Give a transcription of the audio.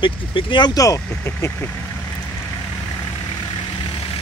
Pěkný auto!